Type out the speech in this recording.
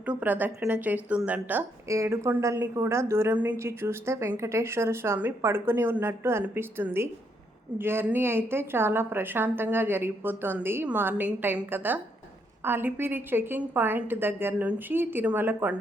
ప్రదక్షిణ చేస్తుందంట. ఏడుకొండల్ని కూడా దూరం నుంచి చూస్తే వెంకటేశ్వర స్వామి పడుకుని ఉన్నట్టు అనిపిస్తుంది. జర్నీ అయితే చాలా ప్రశాంతంగా జరిగిపోతుంది. మార్నింగ్ టైం కదా. అలిపిరి చెకింగ్ పాయింట్ దగ్గర నుంచి తిరుమల కొండ.